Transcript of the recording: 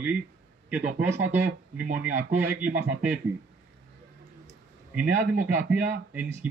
Και το πρόσφατο μνημονιακό έγκλημα στα Τέμπη. Η Νέα Δημοκρατία ενισχυμένη.